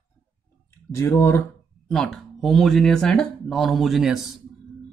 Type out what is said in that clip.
Zero or not, homogeneous and non-homogeneous.